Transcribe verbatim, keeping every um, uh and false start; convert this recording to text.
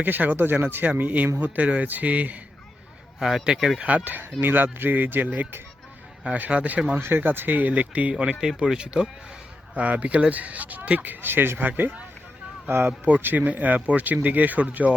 সবাইকে স্বাগত জানাচ্ছি। আমি এই মুহূর্তে রয়েছি টেকের ঘাট, নীলাদ্রি যে লেক, সারা দেশের মানুষের কাছে এই লেকটি অনেকটাই পরিচিত। বিকেলের ঠিক শেষ ভাগে পশ্চিম পশ্চিম দিকে সূর্য।